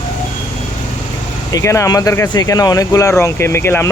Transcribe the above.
এখানে আমাদের কাছে এখানে অনেকগুলা রং কেমিক্যাল। আমরা।